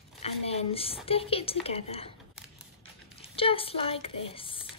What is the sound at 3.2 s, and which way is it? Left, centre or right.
Speech, centre.